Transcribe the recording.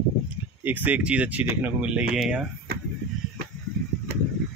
एक से एक चीज़ अच्छी देखने को मिल रही है यहाँ।